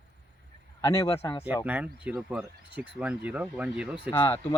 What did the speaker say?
आणि एक बार सांगा. 8904610106. हां, तुम्हाला.